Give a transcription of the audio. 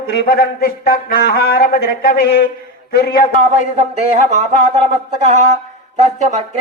త్రిపదం తిష్టన్నాహారమదిర్కవిః తిర్యగాపైతం దేహమాపాతలమస్తకః తస్య.